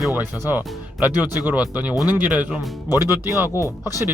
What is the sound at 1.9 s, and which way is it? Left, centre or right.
Speech, left.